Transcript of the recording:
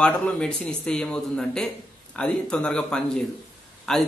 వాటర్లో మెడిసిన్ ఇస్తే ఏమవుతుందంటే అది తొందరగా పనిచేయదు. అది.